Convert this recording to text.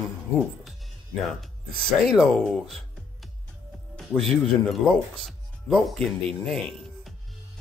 Hoovers. Now, the Salos was using the Loke in their name.